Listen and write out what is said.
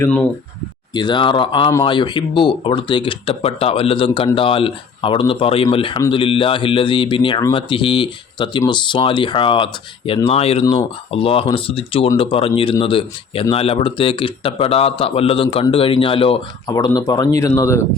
ഇദാ റആ മാ യുഹിബ്ബു, അവിടത്തേക്ക് ഇഷ്ടപ്പെട്ട വല്ലതും കണ്ടാൽ അവിടുന്ന് പറയും അൽഹംദുലില്ലാഹില്ലദീ ബിനിഅമതിഹി തതിമുസ്സാലിഹാത്ത് എന്നായിരുന്നു അള്ളാഹുവിനെ സ്തുതിച്ചുകൊണ്ട് പറഞ്ഞിരുന്നത്. എന്നാൽ അവിടത്തേക്ക് ഇഷ്ടപ്പെടാത്ത വല്ലതും കണ്ടു കഴിഞ്ഞാലോ അവിടുന്ന് പറഞ്ഞിരുന്നത്.